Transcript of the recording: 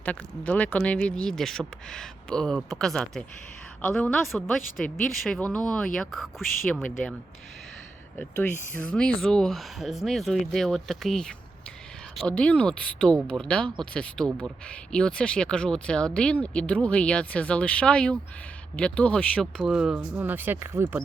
Так далеко не від'їдеш, щоб показати. Але у нас, от бачите, більше воно як кущем іде. Тобто знизу йде от такий один от стовбур, да? Оце стовбур. І оце ж я кажу, оце один, і другий я це залишаю для того, щоб ну, на всякий випадок.